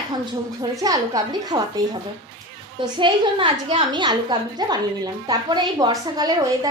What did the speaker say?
এখন ঝুঁক ধরেছে, আলু কাবলি খাওয়াতেই হবে। তো সেই জন্য আজকে আমি আলু কাবলিটা বানিয়ে নিলাম। তারপরে এই বর্ষাকালের ওয়েদার।